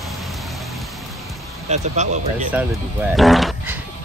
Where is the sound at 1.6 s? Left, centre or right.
Right.